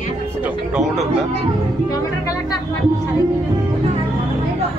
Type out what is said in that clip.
টমেটোগুলো। টমেটোর কালারটা।